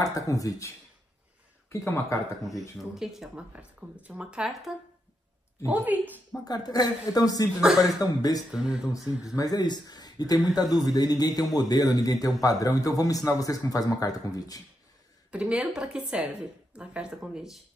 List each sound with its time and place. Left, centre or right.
0.3 s a man's voice: left
1.7 s speech: left
2.8 s speech: centre
3.5 s a woman's voice: centre
5.7 s a woman's voice: right
6.4 s a man's voice: left
7.6 s speech: centre
8.0 s a man's voice: left
8.5 s a woman's voice: centre
9.2 s a man's voice: left
15.3 s a woman's voice: centre